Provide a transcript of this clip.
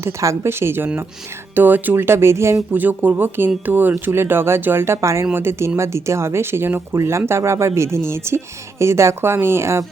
থাকবে সেই জন্য। তো চুলটা বেঁধে আমি পুজো করব, কিন্তু চুলের ডগার জলটা পানের মধ্যে তিনবার দিতে হবে, সেই জন্য খুললাম, তারপর আবার বেঁধে নিয়েছি। এই যে দেখো আমি।